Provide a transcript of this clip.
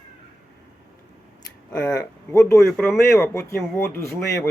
Водою промив, а потім воду злив.